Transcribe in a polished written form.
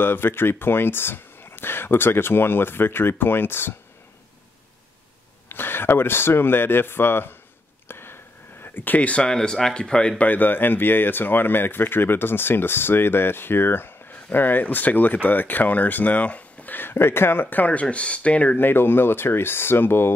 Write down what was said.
Victory points. Looks like it's one with victory points. I would assume that if Khe Sanh is occupied by the NVA, it's an automatic victory, but it doesn't seem to say that here. Alright, let's take a look at the counters now. Alright, counters are standard NATO military symbol.